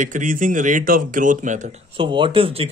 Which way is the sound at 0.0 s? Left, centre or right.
Right.